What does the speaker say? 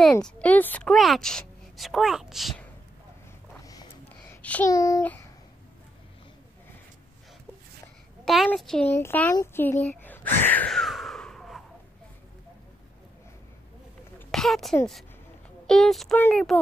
Is scratch, scratch. Shing. Diamond Junior, Diamond Junior. Patterns is Thunderbolt.